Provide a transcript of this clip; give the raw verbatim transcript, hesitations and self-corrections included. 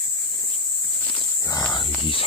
야, 이.